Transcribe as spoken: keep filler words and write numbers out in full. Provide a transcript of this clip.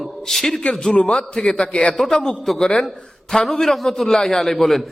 শিরকের জুলুমাত থেকে তাকে এতটা মুক্ত করেন, থানবী রহমতুল্লাহ আলাইহি বলেন।